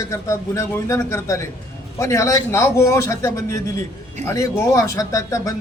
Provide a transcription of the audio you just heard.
करतात, गुन्ह्या गोविंदानं करत आले, पण ह्याला एक नाव गोवंश हत्या बंदी दिली आणि गोवंश हत्या बंदी.